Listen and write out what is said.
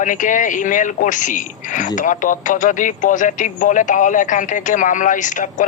কোম্পানিকে ইমেল করছি, তোমার তথ্য যদি পজিটিভ বলে তাহলে এখান থেকে মামলা স্টপ।